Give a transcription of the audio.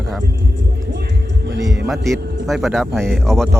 ครับ มื้อนี้มาติดไฟประดับให้อบต.